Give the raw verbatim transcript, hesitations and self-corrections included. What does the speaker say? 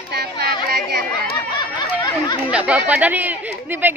Betapa belajar ya. Enggak apa-apa, tadi ini.